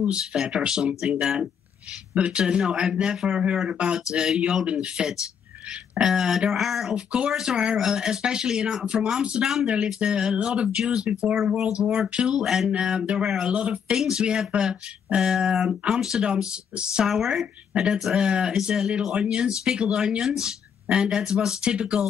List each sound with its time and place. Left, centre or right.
0.1 s speech: centre
2.1 s speech: right; by 6.9 s centre
6.9 s speech: centre
11.3 s speech: centre
12.7 s speech: centre
17.1 s speech: centre
18.1 s speech: centre